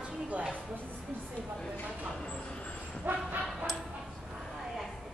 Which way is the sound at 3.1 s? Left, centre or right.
Right.